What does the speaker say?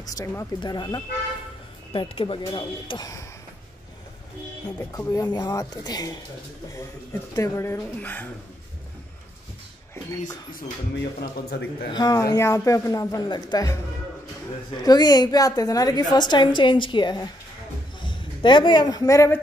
Next time आप इधर आना बैठ के वगैरह होगे तो। ये देखो भैया हम यहाँ आते थे, इतने बड़े रूम है। इस होटल में ही अपनापन सा दिखता है। हाँ, यहाँ पे अपनापन लगता है क्योंकि यहीं पे आते थे ना, लेकिन first time change किया है। तो भैया मेरे बच्चे।